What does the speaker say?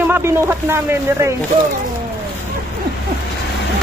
Yung mga binuhat namin ni Ray.